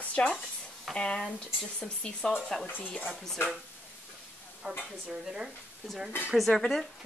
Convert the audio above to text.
Extract and just some sea salt. That would be our preservative. Preservative?